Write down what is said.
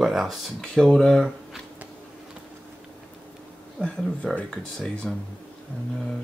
Got our St Kilda. They had a very good season, and